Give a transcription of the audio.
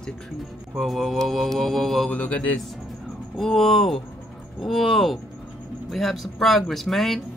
The tree. Whoa, whoa, whoa, whoa, whoa, whoa, whoa, look at this. Whoa, whoa. We have some progress, man.